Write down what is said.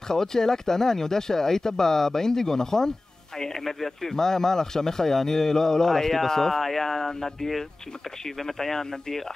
עוד שאלה קטנה, אני יודע שהיית באינדיגו, נכון? אמת ויציב. מה הלך שם? איך היה? אני לא הלכתי בסוף. היה נדיר, תקשיב, באמת היה נדיר.